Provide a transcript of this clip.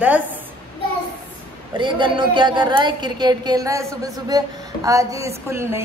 10। और ये गन्नू क्या कर रहा है? क्रिकेट खेल रहा है सुबह सुबह। आज स्कूल नहीं।